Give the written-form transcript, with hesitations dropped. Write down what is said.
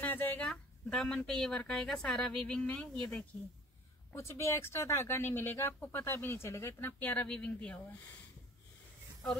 आ जाएगा, दामन पे ये वर्क आएगा सारा वीविंग में। ये देखिए कुछ भी एक्स्ट्रा धागा नहीं मिलेगा, आपको पता भी नहीं चलेगा, इतना प्यारा वीविंग दिया हुआ है। और।